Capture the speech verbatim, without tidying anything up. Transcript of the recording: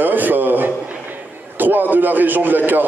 Neuf, trois de la région de la Caraïbe.